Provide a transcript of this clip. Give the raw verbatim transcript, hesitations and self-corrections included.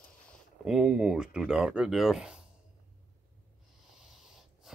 Oh, it's too dark out there.